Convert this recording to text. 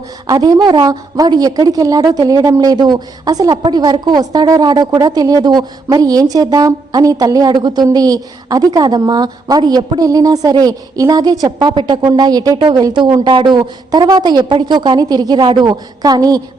అదేమోరా, వాడు ఎక్కడికి వెళ్ళాడో తెలియడం లేదు. అసలు అప్పటి వరకు వస్తాడో రాడో కూడా తెలియదు. మరి ఏం చేద్దాం అని తల్లి అడుగుతుంది. అది కాదమ్మా, వాడు ఎప్పుడు వెళ్ళినా సరే ఇలాగే చెప్పా పెట్టకుండా ఎటేటో వెళ్తూ ఉంటాడు. తర్వాత ఎప్పటికో కానీ తిరిగి రాడు. కానీ